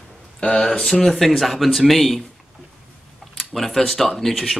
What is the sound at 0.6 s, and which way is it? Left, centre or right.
Speech, left.